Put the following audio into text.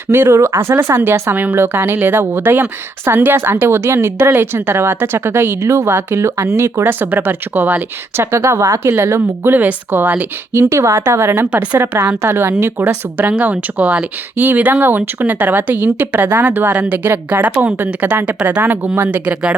మీరు అసలు సంధ్యా సమయంలో కానీ లేదా ఉదయం సంధ్యా అంటే ఉదయం నిద్ర లేచిన తర్వాత చక్కగా ఇల్లు వాకిళ్ళు అన్నీ కూడా శుభ్రపరచుకోవాలి. చక్కగా వాకిళ్ళలో ముగ్గులు వేసుకోవాలి. ఇంటి వాతావరణం, పరిసర ప్రాంతాలు అన్నీ కూడా శుభ్రంగా ఉంచుకోవాలి. ఈ విధంగా ఉంచుకున్న తర్వాత ఇంటి ప్రధాన ద్వారం దగ్గర గడప ఉంటుంది కదా, అంటే ప్రధాన గుమ్మం దగ్గర గడప.